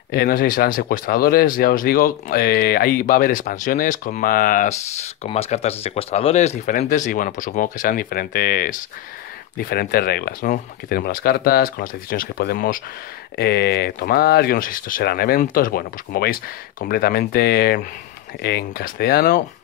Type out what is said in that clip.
No sé si serán secuestradores, ya os digo, ahí va a haber expansiones con más cartas de secuestradores diferentes y bueno, pues supongo que serán diferentes reglas, ¿no? Aquí tenemos las cartas con las decisiones que podemos tomar. Yo no sé si estos serán eventos. Bueno, pues como veis, completamente en castellano.